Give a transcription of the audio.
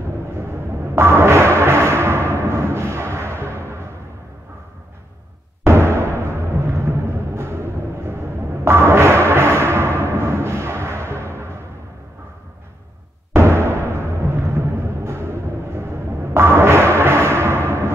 (no speech)